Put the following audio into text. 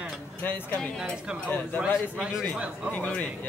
Naan is coming. Naan is coming. Oh, Yeah, the rice is including. As well. Oh, including. Okay.